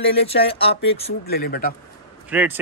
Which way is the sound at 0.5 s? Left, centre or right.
Centre.